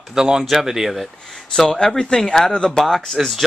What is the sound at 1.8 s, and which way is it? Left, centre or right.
Speech, centre.